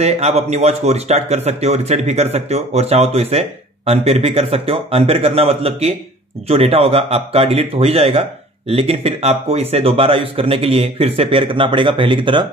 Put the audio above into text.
आप अपनी वॉच को रिस्टार्ट कर सकते हो, रिसेट भी कर सकते हो और चाहो तो इसे अनपेयर भी कर सकते हो। अनपेयर करना मतलब कि जो डेटा होगा आपका डिलीट हो ही जाएगा, लेकिन फिर आपको इसे दोबारा यूज करने के लिए फिर से पेयर करना पड़ेगा पहले की तरह।